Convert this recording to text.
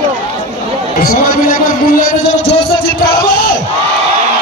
সবাই মিলে একবার মূল্যায়নের জন্য জোরসে চিৎকার হবে।